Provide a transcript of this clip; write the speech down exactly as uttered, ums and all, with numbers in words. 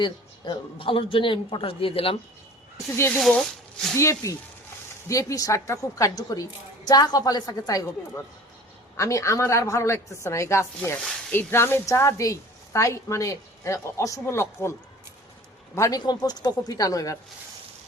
ভালোর জন্য আমি পটাশ দিয়ে দিলাম। কিছু দিয়ে দিব ডিএপি। ডিএপি সারটা খুব কার্যকরী, যা কপালে থাকে তাই হবে আমার। আমি আমার আর ভালো লাগতেছে না এই গাছ নিয়ে। এই ড্রামে যা দেই তাই মানে অশুভ লক্ষণ। Vermi compost cocopeat আনো এবার।